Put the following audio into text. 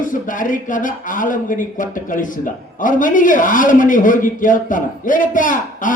ದಾರಿಕಾದ ಆಳಮಗನಿಗೆ ಕೊಟ್ಟು ಕಳಿಸಿದ. ಅವ್ರ ಮನೆಗೆ. ಆಳ ಮನೆಗೆ ಹೋಗಿ ಕೇಳ್ತಾನ. ಏನಪ್ಪ?